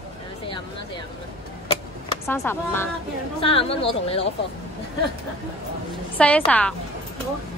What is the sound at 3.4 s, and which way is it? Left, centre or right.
Speech, centre.